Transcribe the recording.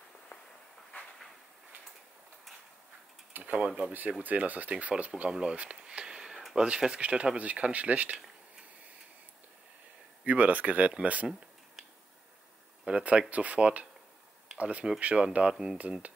Da kann man, glaube ich, sehr gut sehen, dass das Ding vor das Programm läuft. Was ich festgestellt habe, ist, ich kann schlecht über das Gerät messen, weil er zeigt sofort, alles Mögliche an Daten sind.